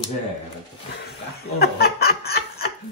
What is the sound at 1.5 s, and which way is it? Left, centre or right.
Chuckle, left.